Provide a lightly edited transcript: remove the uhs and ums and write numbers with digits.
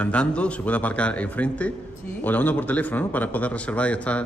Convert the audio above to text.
Andando, se puede aparcar enfrente, o la uno por teléfono, ¿no? Para poder reservar y estar.